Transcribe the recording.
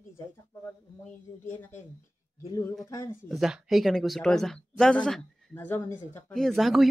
যাই থাকবা পাৰো। মই যদি সেনেকে গেলো হয়, কথাই নাছিল। যা, সেইকাৰণে কৈছো, তই যা যা যা যা। নাযাওঁ মানে যাই থাকবা। এই যা গৈ।